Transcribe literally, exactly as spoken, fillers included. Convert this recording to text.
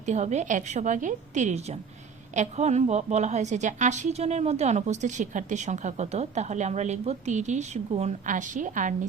হবে একশো ভাগের তিরিশ জন। এখন বলা হয়েছে যে আশি জনের মধ্যে অনুপস্থিত শিক্ষার্থীর সংখ্যা কত, তাহলে আমরা লিখব তিরিশ গুণ আশি আর।